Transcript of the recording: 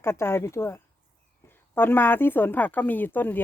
กระจายไปทั่ว ตอนมาที่สวนผักก็มีอยู่ต้นเดียว